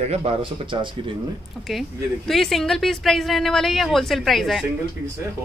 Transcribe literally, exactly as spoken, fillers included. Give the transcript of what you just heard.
बारह सौ पचास की रेंज में। ओके, तो ये देखिए, ये single piece price रहने वाला है या होलसेल प्राइस है? सिंगल पीस है।